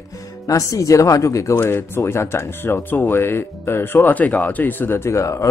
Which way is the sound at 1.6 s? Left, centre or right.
Left.